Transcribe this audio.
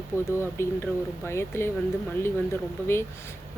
போதோ அப்படின்ற ஒரு பயத்திலே வந்து மல்லி வந்து ரொம்பவே.